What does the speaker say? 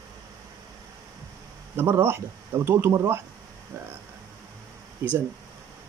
ده مرة واحدة، لو انت قلته مرة واحدة. إذا.